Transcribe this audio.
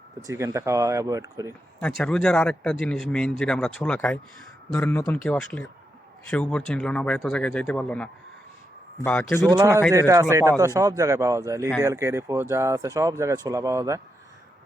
তো চিকেনটা খাওয়া অ্যাভয়েড করি। আচ্ছা, রোজার আরেকটা জিনিস মেইন যেটা আমরা ছোলা খাই, ধরেন নতুন কেউ আসলে সে উপর চিনলো না বা এত জায়গায় যাইতে পারলো না, বা কেউ যদি ছোলা খাইতে চায়, ছোলা যেটা আছে এটা তো পাওয়া যায়। সব জায়গায় পাওয়া যায়, লিডল, ক্যারিফোর যা আছে সব জায়গায় ছোলা পাওয়া যায়।